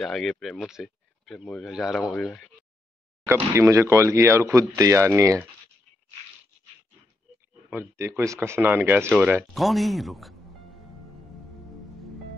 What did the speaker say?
आगे प्रेमू से, प्रेमू के घर जा रहा हूँ अभी मैं। कब की मुझे कॉल किया और खुद तैयार नहीं है। और देखो इसका स्नान कैसे हो रहा है। कौन है ये लोग?